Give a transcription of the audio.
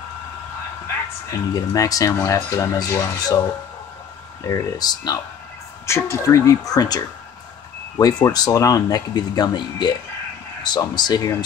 And you get a max ammo after them as well. So there it is. Now, trick to 3D printer. Wait for it to slow down, and that could be the gun that you get. So I'm gonna sit here. I'm